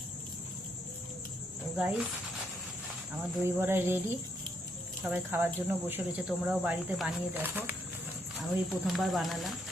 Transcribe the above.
তো গাইস, আমার দই বড়া রেডি, সবাই খাওয়ার জন্য বসে রয়েছে। তোমরাও বাড়িতে বানিয়ে দেখো, আমি এই প্রথমবার বানালাম।